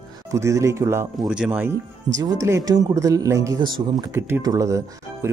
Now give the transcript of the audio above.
പുതിയതിലേക്കുള്ള ഊർജമായി. ജീവിതത്തിലെ ഏറ്റവും കൂടുതൽ ലൈംഗിക സുഖം കിട്ടിയിട്ടുള്ളത് ഒരു